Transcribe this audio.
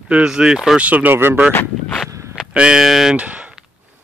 It is the 1st of November, and